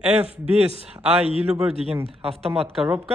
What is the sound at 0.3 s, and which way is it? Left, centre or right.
A man's voice, right.